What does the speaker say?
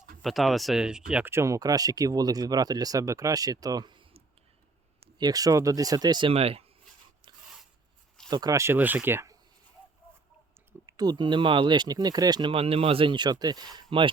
Питалися, як в чому краще, який вулик вибрати для себе краще, то якщо до 10 сімей, то краще лежаки. Тут нема лишніх, ні криш, нема за нічого. Ти маєш.